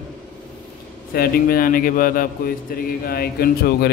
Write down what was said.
Setting पे जाने के बाद आपको इस तरीके का आइकन शो करेगा।